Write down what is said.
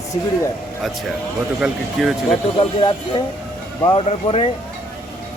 Security guard. আচ্ছা, গতকালকে কি হয়েছিল? গতকালকে রাত্রে 12টার পরে।